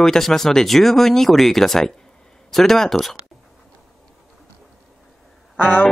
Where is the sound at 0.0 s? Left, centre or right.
Centre.